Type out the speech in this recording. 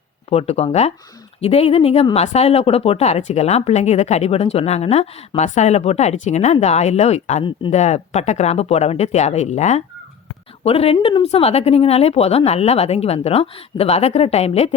போட்டுக்கோங்க. இதே இது நீங்கள் மசாலாவில் கூட போட்டு அரைச்சிக்கலாம். பிள்ளைங்க இதை கடிபடுன்னு சொன்னாங்கன்னா மசாலாவில் போட்டு அடிச்சிங்கன்னா அந்த ஆயிலில் அந்த பட்டை கிராம்பு போட வேண்டிய தேவையில்லை. ஒரு 2 நிமிஷம் வதக்குனீங்கனாலே போதும், நல்லா வதங்கி வந்துடும். இந்த வதக்குற டைம்லேயே.